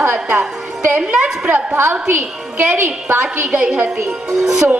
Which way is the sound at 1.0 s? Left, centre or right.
Right.